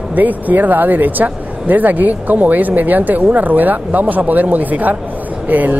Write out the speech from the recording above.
De izquierda a derecha. Desde aquí, como veis, mediante una rueda vamos a poder modificar el